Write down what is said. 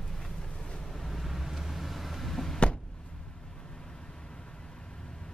(no speech)